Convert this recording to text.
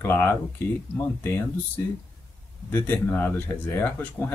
Claro que mantendo-se determinadas reservas com